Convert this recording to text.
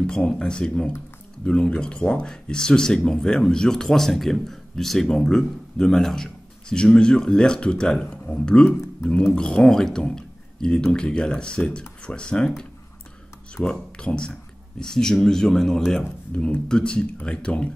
Prendre un segment de longueur 3 et ce segment vert mesure 3 cinquièmes du segment bleu de ma largeur. Si je mesure l'aire totale en bleu de mon grand rectangle, il est donc égal à 7 fois 5, soit 35. Et si je mesure maintenant l'aire de mon petit rectangle